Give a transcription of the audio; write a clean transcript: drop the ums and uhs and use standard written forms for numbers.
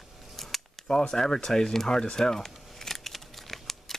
False advertising, hard as hell.